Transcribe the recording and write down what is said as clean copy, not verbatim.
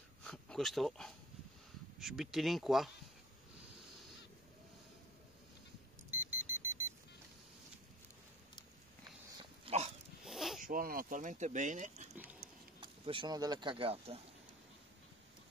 Questo sbittinin qua. Suonano talmente bene, poi sono delle cagate.